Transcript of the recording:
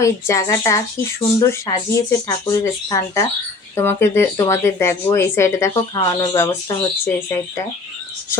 এই জায়গাটা কি সুন্দর সাজিয়েছে ঠাকুরের স্থানটা, তোমাদের দেখবো। এই সাইডে দেখো খাওয়ানোর ব্যবস্থা হচ্ছে এই সাইডটায়।